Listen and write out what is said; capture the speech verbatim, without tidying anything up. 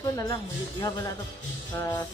Ko na lang. You have a lot of uh,